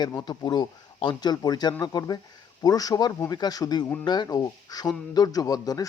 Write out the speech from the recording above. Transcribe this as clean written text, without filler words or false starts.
মতো পুরো অঞ্চল পরিচালনা করবে। পুরসভার ভূমিকা শুধুই উন্নয়ন ও সৌন্দর্য বর্ধনের।